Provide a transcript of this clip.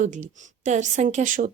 शोधली. तर संख्या शोध.